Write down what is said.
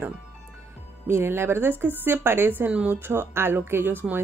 Miren, la verdad es que se parecen mucho a lo que ellos muestran.